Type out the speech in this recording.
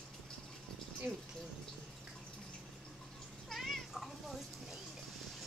Almost made it.